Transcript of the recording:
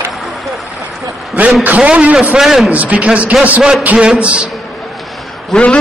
Then call your friends, because guess what, kids? We're